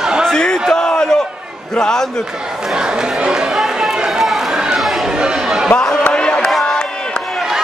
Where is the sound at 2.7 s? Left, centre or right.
Centre.